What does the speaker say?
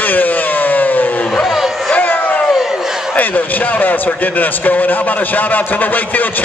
Hey, those shout-outs are getting us going. How about a shout-out to the Wakefield